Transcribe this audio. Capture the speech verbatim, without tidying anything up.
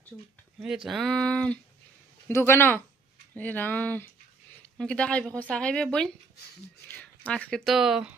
এ রাম, দোকান। এ রাম, কিতা খাইবে? চা খাইবে বইন? আজকে তো।